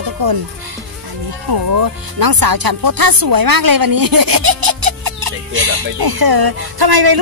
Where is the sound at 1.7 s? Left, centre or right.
Right.